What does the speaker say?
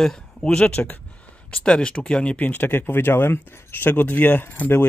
Łyżeczek 4 sztuki, a nie 5, tak jak powiedziałem, z czego dwie były.